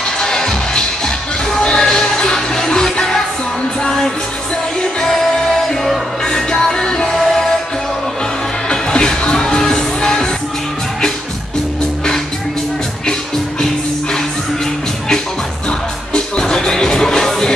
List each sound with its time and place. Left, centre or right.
0.2 s music: centre
8.6 s music: centre
16.1 s music: centre